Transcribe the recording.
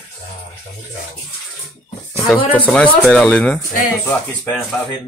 Tá muito bravo. Agora tô só na espera ali, né? É, tô só aqui esperando pra ver.